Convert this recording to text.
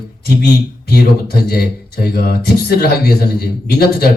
DBB로부터 이제 저희가 팁스를 하기 위해서는 이제 민간 투자를.